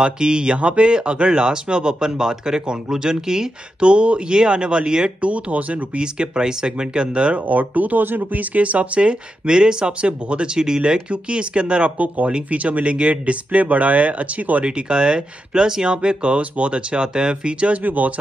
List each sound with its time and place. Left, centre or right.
0.0 s speech: right
3.8 s speech: right
5.2 s speech: right
5.9 s speech: right
7.4 s speech: right
14.6 s speech: right
17.8 s speech: right